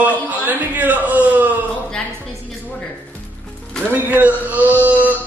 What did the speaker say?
Let me get a Oh, Daddy's placing his order. Let me get a.